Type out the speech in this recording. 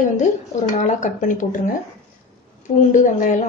வந்து ஒரு நாலாக கட் பண்ணி போட்டுருங்க. பூண்டு வெங்காயம்லாம்.